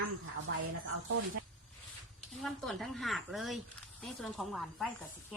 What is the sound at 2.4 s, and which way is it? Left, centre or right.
Speech, centre.